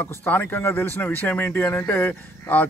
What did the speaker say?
నాకు స్థానికంగా తెలిసిన విషయం ఏంటి అని అంటే ఆ